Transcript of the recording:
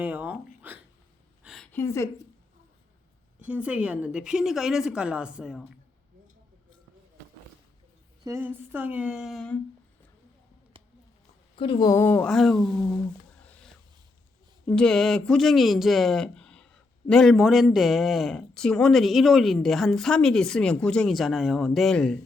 흰색이었는데 피니가 이런 색깔 나왔어요. 세상에. 그리고 아유, 이제 구정이 이제 내일 모레인데 지금 오늘이 일요일인데 한 3일 있으면 구정이잖아요. 내일.